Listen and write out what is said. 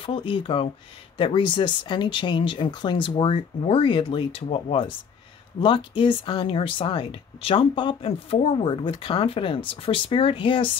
Ego that resists any change and clings worriedly to what was. Luck is on your side. Jump up and forward with confidence, for Spirit has